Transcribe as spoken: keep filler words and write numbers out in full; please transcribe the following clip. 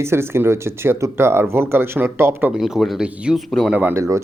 Skin রয়েছে ছিয়াত্তরটা, আর volt কালেকশনের top top ইনকিউবেটরের huge পরিমাণে বান্ডেল রয়েছে।